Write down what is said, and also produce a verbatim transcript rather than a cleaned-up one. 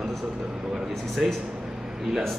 Hasta el lugar dieciséis y las.